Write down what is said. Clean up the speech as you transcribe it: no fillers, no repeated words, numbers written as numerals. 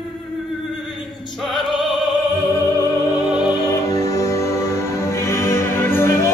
Vincerò.